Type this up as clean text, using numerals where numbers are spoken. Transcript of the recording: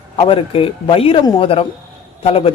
அவருக்கு வைர மோதிரம் தளபதி.